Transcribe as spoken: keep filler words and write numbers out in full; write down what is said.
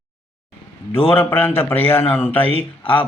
దూర ప్రాంత ప్రయాణాలు ఉంటాయి. ఆ.